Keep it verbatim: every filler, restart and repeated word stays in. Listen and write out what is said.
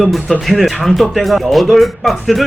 부스터 텐을 장독대가 여덟 박스를.